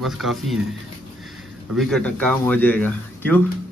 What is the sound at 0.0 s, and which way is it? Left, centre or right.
Speech, centre.